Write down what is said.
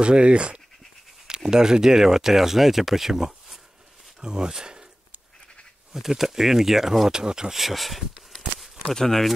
Уже их даже дерево тряс, знаете почему? Вот. Вот это венгер. Вот, сейчас. Вот она.